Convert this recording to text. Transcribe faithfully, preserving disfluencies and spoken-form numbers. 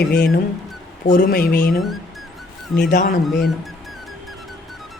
வேணும், பொறுமை வேணும், நிதானம் வேணும்.